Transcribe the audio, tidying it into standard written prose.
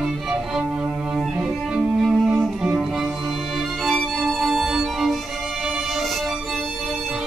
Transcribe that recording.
(no speech)